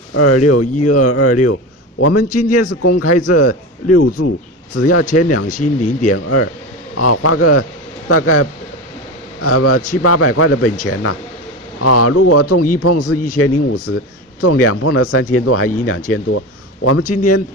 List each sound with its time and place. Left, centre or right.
0.1 s a man's voice: left
5.6 s speech: left
5.9 s a man's voice: left
17.1 s a man's voice: left